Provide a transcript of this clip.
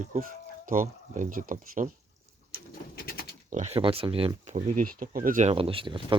To będzie dobrze. Ale chyba co miałem powiedzieć, to powiedziałem odnośnie tego.